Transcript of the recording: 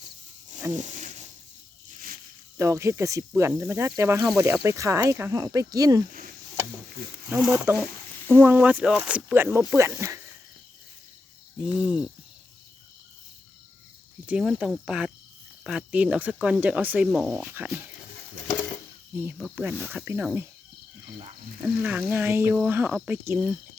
อัน ดอกเห็ดก็สิเปื้อนใช่ไหมจ๊ะแต่ว่าเฮาบ่ได้เอาไปขายค่ะเฮาเอาไปกิน เฮาบ่ต้องห่วงว่าดอกสิเปื้อนบ่เปื้อน นี่ จริงๆมันต้องปาดตีนออกซะก่อนจึงเอาใส่หม้อค่ะ นี่บ่เปื้อนหรอกค่ะพี่น้องนี่ อันหลางง่ายอยู่เฮาเอาไปกิน